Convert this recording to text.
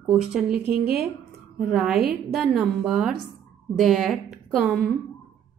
Question लिखेंगे, write the numbers that come.